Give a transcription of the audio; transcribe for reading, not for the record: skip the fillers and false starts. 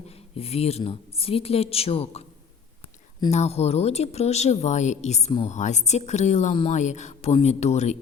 Вірно, світлячок. На городі проживає і смугасті крила має, помідори.